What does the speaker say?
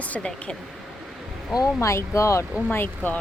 দেখেন, oh my god, oh my god.